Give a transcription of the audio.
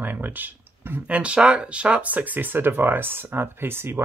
Language. And Sharp's successor device, the PC1,